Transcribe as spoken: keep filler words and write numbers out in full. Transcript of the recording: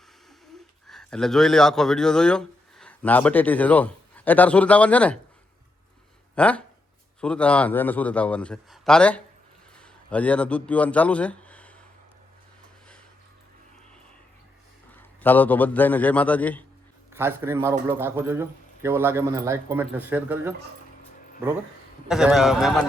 એટલે જોઈ લ્યો, આખો વિડીયો જોયો ના. આ બટેટી છે જો. એ તારે સુરત આવવાનું છે ને? હા, સુરત. હા, એને સુરત આવવાનું છે. તારે હજી એને દૂધ પીવાનું ચાલુ છે. ચાલો તો બધાને જય માતાજી. ખાસ કરીને મારો બ્લોગ આખો જોજો, કેવો લાગે મને લાઈક, કોમેન્ટ ને શેર કરજો, બરોબર? મહેમાન.